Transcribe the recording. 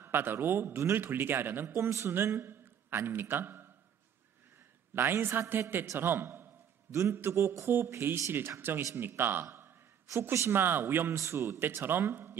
바다로 눈을 돌리게 하려는 꼼수는 아닙니까? 라인 사태 때처럼 눈 뜨고 코 베이실 작정이십니까? 후쿠시마 오염수 때처럼.